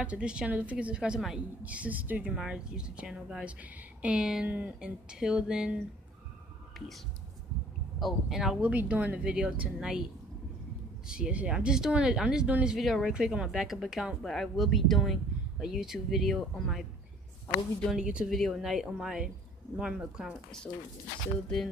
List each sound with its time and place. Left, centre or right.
0.0 s speech: centre
8.0 s speech: centre
11.1 s speech: centre
12.7 s speech: centre
17.8 s speech: centre